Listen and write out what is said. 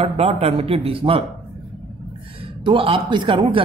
The terminated decimal. तो आपको इसका रूल क्या